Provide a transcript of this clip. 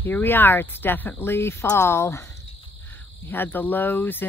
Here we are. It's definitely fall. We had the lows